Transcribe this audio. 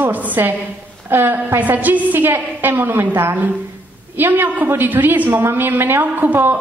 Risorse paesaggistiche e monumentali. Io mi occupo di turismo, ma me ne occupo.